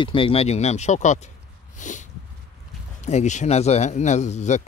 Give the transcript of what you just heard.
Itt még megyünk nem sokat. Mégis ne.